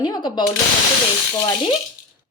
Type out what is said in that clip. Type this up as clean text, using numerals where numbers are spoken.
ఒక బౌల్లో అయితే వేసుకోవాలి.